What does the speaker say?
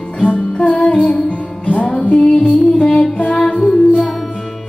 抱え旅に出たんだ。